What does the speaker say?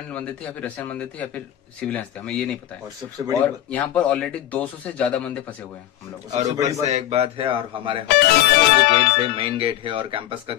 बंदे थे या फिर रशियन बंदे थे या फिर सिविलियंस थे, हमें ये नहीं पता है। और सबसे बड़ी और यहाँ पर ऑलरेडी 200 से ज्यादा बंदे फंसे हुए हैं हम लोग। और ऊपर से एक बात है, और हमारे गेट है, मेन गेट है और कैंपस का।